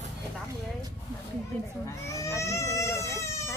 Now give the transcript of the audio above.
80.